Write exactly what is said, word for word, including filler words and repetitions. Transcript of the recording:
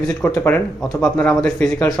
Visit করতে পারেন, অথবা আপনারা আমাদের ফিজিক্যাল।